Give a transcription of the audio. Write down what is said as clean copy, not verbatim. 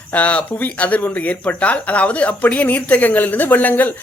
புவி அதிர்வு ஒன்று ஏற்பட்டால், அதாவது அப்படியே நீர்த்தேக்கங்களிலிருந்து வெள்ளங்கள்